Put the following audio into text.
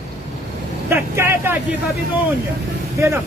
Da queda de Babilônia, pela